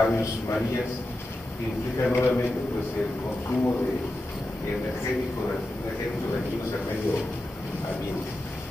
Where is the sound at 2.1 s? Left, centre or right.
Left.